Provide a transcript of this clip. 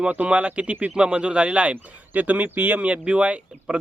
किंवा तुम्हाला किती पीक विमा मंजूर झालेला आहे ते तुम्ही PMFBY.